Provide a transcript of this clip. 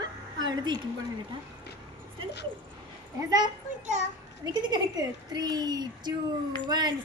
അവിടെ തീക്കും കൊടുക്കണം കേട്ടാ. നിക്ക് നിക്ക് നിക്ക്. 3, 2, 1.